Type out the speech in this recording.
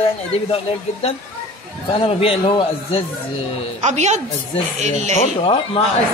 يعني ايديبي ده قليل جدا، فأنا ببيع اللي هو ازاز أبيض. ازاز حر مع.